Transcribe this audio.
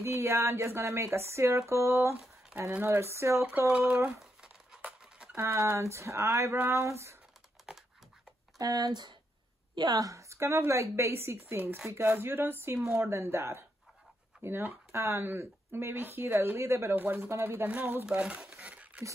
Idea, I'm just gonna make a circle and another circle and eyebrows, and yeah, it's kind of like basic things because you don't see more than that, you know. Maybe here a little bit of what is gonna be the nose, but you